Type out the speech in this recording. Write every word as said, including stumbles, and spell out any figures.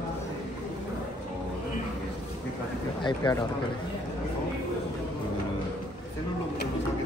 आइप्याडहरू फेरि।